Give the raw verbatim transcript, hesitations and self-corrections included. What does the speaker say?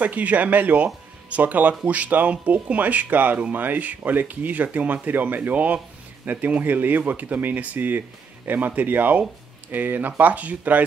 Aqui já é melhor, só que ela custa um pouco mais caro, mas olha aqui, já tem um material melhor, né? Tem um relevo aqui também nesse é, material. É, na parte de trás